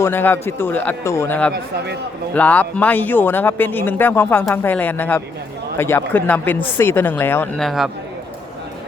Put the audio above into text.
นะครับชิตูหรืออัตตูนะครับ ลาบไม่อยู่นะครับ เป็นอีกหนึ่งแต้มของฝั่งทางไทยแลนด์นะครับ ขยับขึ้นนำเป็น4-1แล้วนะครับ